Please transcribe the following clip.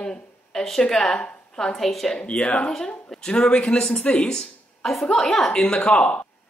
A sugar plantation. Yeah. Plantation? Do you know where we can listen to these? I forgot, yeah. In the car.